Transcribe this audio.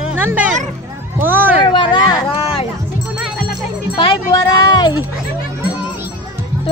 Number 4, waray. 5, waray.